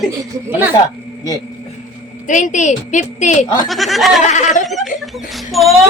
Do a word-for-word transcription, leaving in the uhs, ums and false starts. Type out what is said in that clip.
Balik ka. Sige. twenty, fifty. Ah. Four.